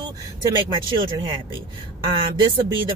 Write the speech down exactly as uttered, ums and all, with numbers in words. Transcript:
to make my children happy. Um, this will be the